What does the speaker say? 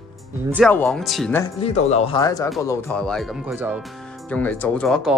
然之後往前咧，呢度樓下咧就一個露台位，咁佢就用嚟做咗一個。